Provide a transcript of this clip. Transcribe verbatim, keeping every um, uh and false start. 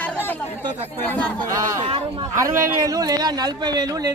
అరవై వేలు లేదా నలభై వేలు.